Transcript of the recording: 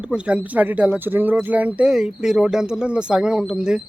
కొంచెం కనిపించిన అటు ఇటు వెళ్ళొచ్చు. రింగ్ రోడ్లు అంటే ఇప్పుడు ఈ రోడ్డు ఎంత ఉందో ఇందులో సగమే ఉంటుంది.